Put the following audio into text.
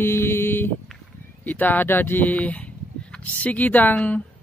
Kita ada di Sikidang,